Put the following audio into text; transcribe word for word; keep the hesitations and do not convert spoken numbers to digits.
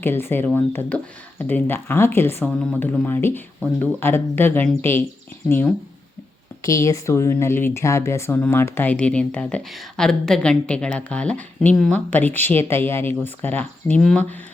ಕೆಲಸ ಇರುವಂಥದ್ದು. ಅದರಿಂದ ಆ ಕೆಲಸವನ್ನು ಮೊದಲು ಮಾಡಿ. ಒಂದು ಅರ್ಧ ಗಂಟೆ ನೀವು K S O ಯುನಲ್ಲಿ ವಿದ್ಯಾಭ್ಯಾಸವನ್ನು ಮಾಡ್ತಾ ಇದ್ದೀರಿ ಅಂತಾದರೆ, ಅರ್ಧ ಗಂಟೆಗಳ ಕಾಲ ನಿಮ್ಮ ಪರೀಕ್ಷೆಯ ತಯಾರಿಗೋಸ್ಕರ ನಿಮ್ಮ.